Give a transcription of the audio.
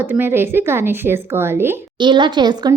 కొత్తిమీర వేసి గార్నిష్ చేసుకోవాలి. ఇలా చేసుకుని.